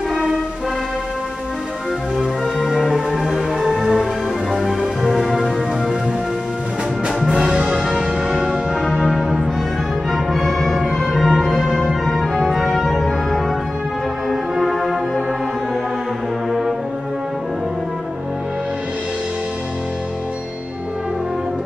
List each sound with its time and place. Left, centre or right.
2.1 s music: centre
7.2 s music: centre
8.9 s music: centre
14.3 s music: centre